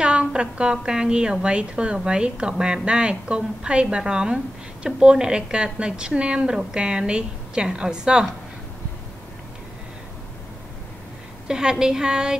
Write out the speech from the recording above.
ចង់ប្រកបការងារអ្វីធ្វើអ្វីក៏បានដែរ កុំភ័យបារម្ភចំពោះអ្នកដែលកើតនៅឆ្នាំរកានេះចាស់ឲ្យសោះ។ ចាហេតុនេះហើយ។